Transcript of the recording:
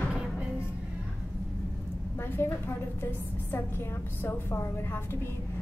Camp is. My favorite part of this STEM camp so far would have to be